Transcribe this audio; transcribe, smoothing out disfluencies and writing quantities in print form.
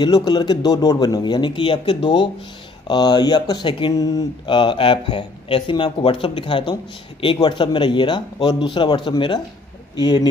Yellow colour के दो dot बने होंगे, यानी कि ये आपके दो, ये आपका सेकंड ऐप है। ऐसे मैं आपको व्हाट्सअप दिखाता हूँ। एक व्हाट्सअप मेरा ये रहा और दूसरा व्हाट्सअप मेरा ये।